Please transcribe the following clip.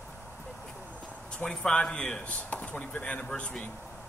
25 years, 25th anniversary.